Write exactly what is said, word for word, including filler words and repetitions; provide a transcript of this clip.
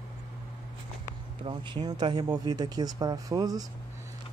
Prontinho, tá removido aqui os parafusos.